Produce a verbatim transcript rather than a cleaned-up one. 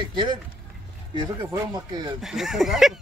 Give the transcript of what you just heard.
¿Quieren? Y eso que fueron más que tres cerrados.